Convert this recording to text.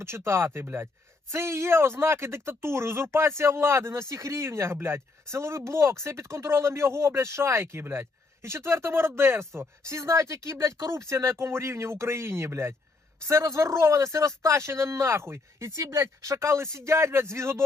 Читати, блядь. Це і є ознаки диктатури, узурпація влади на всіх рівнях, блядь. Силовий блок, все під контролем його, блядь, шайки, блядь. І четверте мародерство. Всі знають, які, блядь, корупція на якому рівні в Україні, блядь. Все розвороване, все розтащене нахуй. І ці, блядь, шакали сидять, блядь, з відгодованими.